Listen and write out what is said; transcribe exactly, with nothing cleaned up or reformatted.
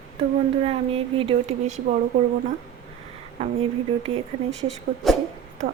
তো বন্ধুরা, আমি এই ভিডিওটি বেশি বড় করব না, আমি এই ভিডিওটি এখানেই শেষ করছি। তো।